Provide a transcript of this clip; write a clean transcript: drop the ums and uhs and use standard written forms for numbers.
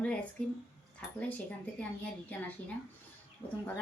Ice cream থাকলে সেখান থেকে আমি আর রিটার্ন আসি না, প্রথম কথা।